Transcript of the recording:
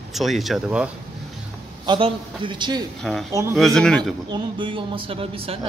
Çox yekədir bax. Adam dedi ki, onun özünün idi bu. Onun böyük olma səbəbi isə.